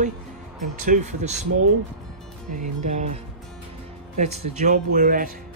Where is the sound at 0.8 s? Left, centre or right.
Right.